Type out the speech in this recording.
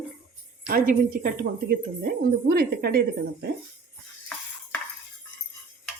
ಆಜಿ ಮುಂಚಿ ಕಟ್ಟು ಮಲ್ತ್ ಗೆತ್ತೊಂದೆ. ಒಂದು ಪೂರ ಇತ್ತೆ ಕಡೆದು ಕಣಪೆ.